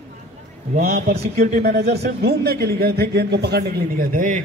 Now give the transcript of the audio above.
वहां पर security manager सिर्फ घूमने के लिए गए थे, गेंद को पकड़ने के लिए नहीं गए थे।